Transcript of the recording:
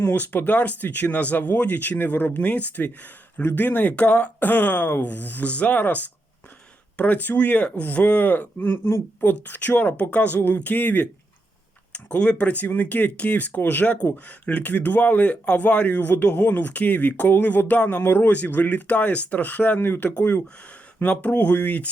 Господарстві, чи на заводі, чи на виробництві, людина, яка зараз працює ну, от вчора показували в Києві, коли працівники Київського ЖЕКу ліквідували аварію водогону в Києві, коли вода на морозі вилітає страшенною такою напругою і